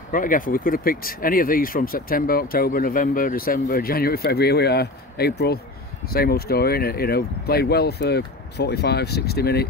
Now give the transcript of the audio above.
Right, Gaffer, we could have picked any of these from September, October, November, December, January, February. Here we are, April. Same old story, innit? You know, played well for 45, 60 minutes.